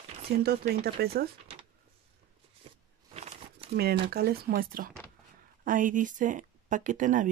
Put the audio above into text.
130 pesos. Miren, acá les muestro. Ahí dice paquete navideño.